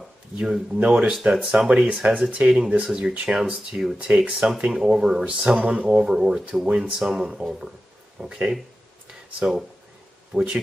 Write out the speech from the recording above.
You notice that somebody is hesitating, this is your chance to take something over or someone over, or to win someone over. Okay? So what you